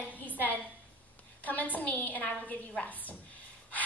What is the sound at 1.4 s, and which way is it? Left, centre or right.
A woman's voice, left.